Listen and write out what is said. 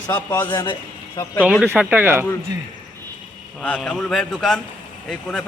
সব পাওয়া যায় না, সব। টমেটো 60 টাকা। হ্যাঁ, কামরুল ভাইয়ের দোকান এই কোনায়।